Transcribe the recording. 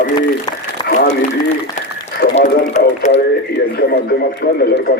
आम्ही हा निधी समाधान अवताळे यांच्या माध्यमातून नगरपालिका.